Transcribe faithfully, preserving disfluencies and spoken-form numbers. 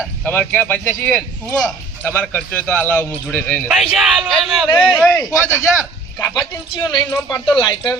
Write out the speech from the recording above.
તમારે ક્યાં ભાજી નાખી ને? ઉવ્વ. તમારે ખર્ચો હોય તો આલાવ, હું જોડે રહીને. પૈસા આલવાના ભાઈ. પાંચ હજાર. કાપાતીન ચિયો નહીં નોમ પાડતો લાઇટર.